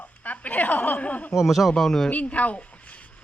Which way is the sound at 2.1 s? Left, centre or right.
Left.